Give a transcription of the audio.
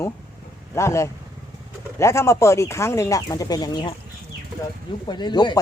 ราดเลย แล้วถ้ามาเปิดอีกครั้งหนึ่งนะมันจะเป็นอย่างนี้ฮะ จะยุบไปเรื่อยๆ ยุบไป